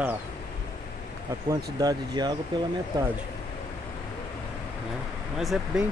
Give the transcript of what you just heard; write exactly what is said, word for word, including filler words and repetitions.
A quantidade de água pela metade, né? Mas é bem